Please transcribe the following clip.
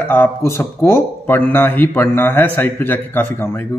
आपको सबको पढ़ना ही पढ़ना है, साइट पे जाके काफी काम आएगा।